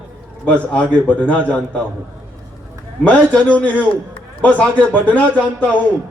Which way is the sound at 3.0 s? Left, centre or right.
Centre.